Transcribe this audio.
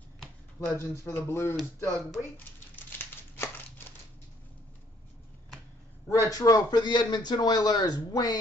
Legends for the Blues, Doug Weight. Retro for the Edmonton Oilers, Wayne.